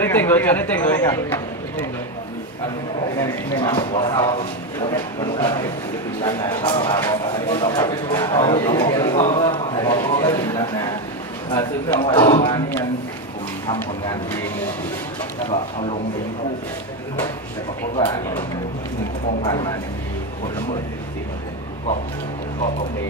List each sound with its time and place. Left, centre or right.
0.0 s speech: centre
3.2 s speech: centre
13.7 s speech: centre
15.5 s speech: centre
17.9 s speech: centre